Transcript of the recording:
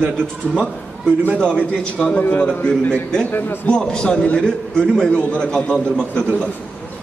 Tutulmak, ölüme davetiye çıkarmak olarak görülmekte, bu hapishaneleri ölüm evi olarak adlandırmaktadırlar.